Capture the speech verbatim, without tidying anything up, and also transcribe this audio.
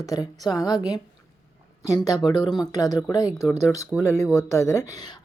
So ಹಾಗಾಗಿ ಎಂಥ ಬಡವ್ರ ಮಕ್ಕಳಾದರೂ ಕೂಡ ಈಗ ದೊಡ್ಡ ದೊಡ್ಡ ಸ್ಕೂಲಲ್ಲಿ ಓದ್ತಾ ಇದ್ದಾರೆ.